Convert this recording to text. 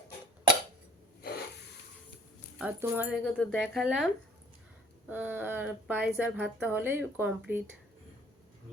আর তোমাদেরকে তো দেখালাম। আর পায়েস আর ভাতটা হলেই কমপ্লিট।